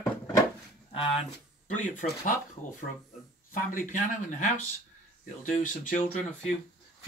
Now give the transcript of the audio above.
And brilliant for a pub or for a family piano in the house. It'll do some children a few.